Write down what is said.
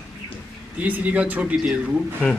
तीसरी का छोटी तेज रूप।